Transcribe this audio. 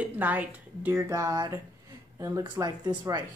Midnight Dear God. And it looks like this right